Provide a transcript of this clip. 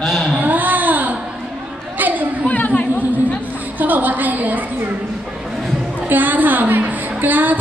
I love you เขาบอกว่า I love you กล้าทำกล้า